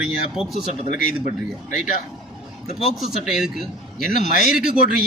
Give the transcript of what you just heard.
POCSO சட்டத்தில் கைது பண்ணுறீங்க, ரைட்டா? இந்த போக்சோ சட்டம் எதுக்கு? என்ன மயிருக்கு போடுறீங்க?